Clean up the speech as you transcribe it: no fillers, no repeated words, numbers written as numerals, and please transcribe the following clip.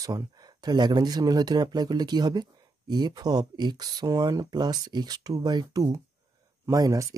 One. তাহলে ল্যাগ্রাঞ্জেসের mean value theorem apply করলে কী হবে? F of x one plus x two by two minus.